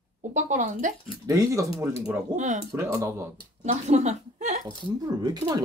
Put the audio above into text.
오빠 거라는데? 레인이가 선물해준 거라고? 응. 그래? 아, 나도. 나도. 아, 선물을 왜 이렇게 많이.